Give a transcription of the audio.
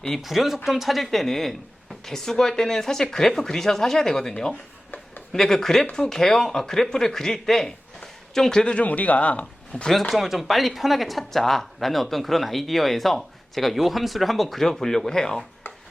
이 불연속점 찾을 때는 개수 구할 때는 사실 그래프 그리셔서 하셔야 되거든요. 근데 그 그래프를 그릴 때 좀 그래도 좀 우리가 불연속점을 좀 빨리 편하게 찾자라는 어떤 그런 아이디어에서 제가 요 함수를 한번 그려보려고 해요.